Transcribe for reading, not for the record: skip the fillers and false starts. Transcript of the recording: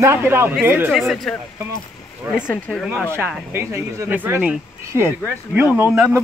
Knock it out, bitch. Listen to. Come on. Listen to Shy. He's an Listen to me. Shit. You don't know nothing.